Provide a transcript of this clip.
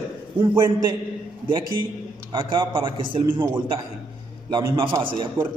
Un puente de aquí a acá para que esté el mismo voltaje, la misma fase, ¿de acuerdo?